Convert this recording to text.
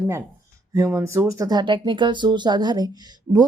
દરમિયાન human source તથા technical source આધારે ભૂ.